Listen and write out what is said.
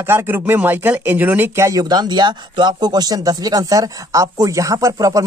कलाकार के रूप में माइकल एंजेलो ने क्या योगदान दिया? तो आपको क्वेश्चन 10वें का आंसर आपको यहाँ पर प्रॉपर।